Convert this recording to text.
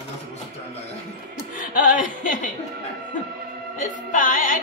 I'm not supposed to turn like that. It's fine.